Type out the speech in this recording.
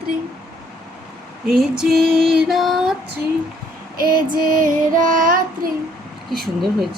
এ যে রাত্রি, এ যে রাত্রি। কি সুন্দর হয়েছে।